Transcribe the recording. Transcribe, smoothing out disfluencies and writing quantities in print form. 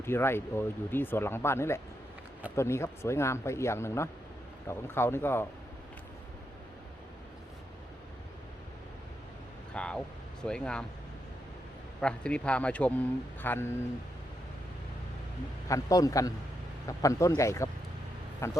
ที่ไร่อยู่ที่สวนหลังบ้านนี่แหละ ครับต้นนี้ครับสวยงามไปอีกอย่างหนึ่งเนาะ ดอกของเขานี่ก็ ขาวสวยงาม ทีนี้พามาชมพันธุ์ต้นกันครับพันธุ์ต้นใหญ่ครับ พันธุ์ต้น